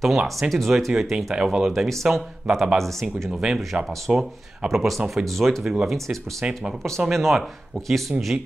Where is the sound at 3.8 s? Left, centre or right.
Centre.